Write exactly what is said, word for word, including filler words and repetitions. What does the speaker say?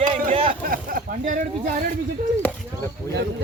വണ്ടി ആരെ അടുപ്പിച്ച് ആരെ അടുപ്പിച്ചിട്ട്?